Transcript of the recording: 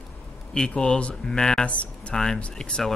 equals mass times acceleration.